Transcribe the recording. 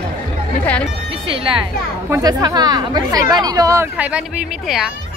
मेथाइयानो बेसेलाय? 50 थाखा। ओमफ्राय थाइबानिल', थाइबानि बै मेथाइया।